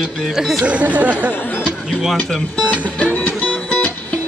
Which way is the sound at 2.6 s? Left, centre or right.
Centre.